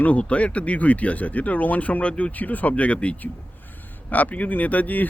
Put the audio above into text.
হতো হয়, একটা দীর্ঘ ইতিহাস আছে। এটা রোমান সাম্রাজ্যও ছিল, সব জায়গাতেই ছিল। আপনি যদি নেতাজি